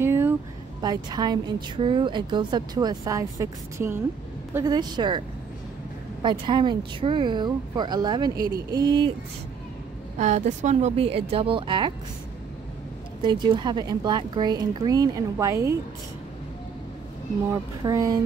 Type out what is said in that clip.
By Time and Tru. It goes up to a size 16. Look at this shirt. By Time and Tru for $11.88. This one will be a double X. They do have it in black, gray, and green and white. More print.